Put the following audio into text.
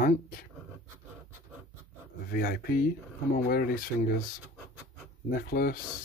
Hank. VIP. Come on, where are these fingers? Necklace.